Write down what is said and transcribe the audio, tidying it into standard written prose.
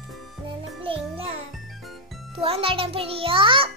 Nana bling lah. Tuang dalam periuk.